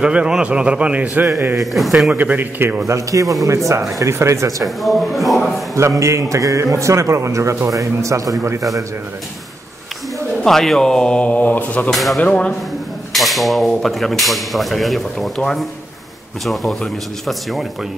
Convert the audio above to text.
Da Verona sono trapanese e tengo anche per il Chievo. Dal Chievo a Lumezzane, che differenza c'è? L'ambiente, che emozione prova un giocatore in un salto di qualità del genere? Ma io sono stato bene a Verona, ho fatto praticamente quasi tutta la carriera lì, ho fatto 8 anni, mi sono tolto le mie soddisfazioni, poi